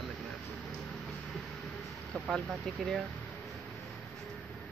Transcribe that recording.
कपालभाती क्रिया।